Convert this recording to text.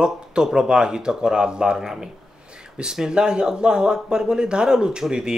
রক্ত প্রবাহিত করা আল্লাহর নামে। বিসমিল্লাহি আল্লাহু আকবার বলে ধারালো ছুরি দিয়ে।